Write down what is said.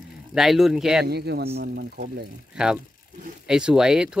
ได้รุ่นแค่ อย่างนี้คือมันครบเลย ครับ ไอ้สวยทั่ว